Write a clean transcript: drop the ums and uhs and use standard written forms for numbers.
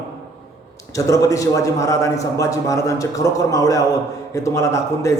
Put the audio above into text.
छत्रपती शिवाजी महाराज आणि संभाजी महाराजांचे खरोखर मावळे आहोत हे तुम्हाला दाखवून द्यायचं.